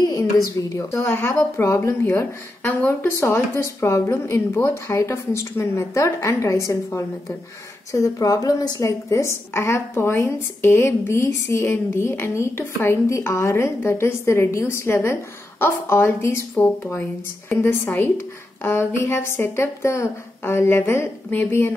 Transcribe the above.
In this video. So I have a problem here. I'm going to solve this problem in both height of instrument method and rise and fall method. So the problem is like this. I have points A, B, C and D. I need to find the RL, that is the reduced level of all these 4 points. In the site, we have set up the level, maybe an